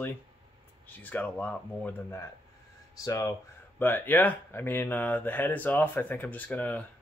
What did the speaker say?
She's got a lot more than that. So, but yeah, I mean, the head is off. I think I'm just gonna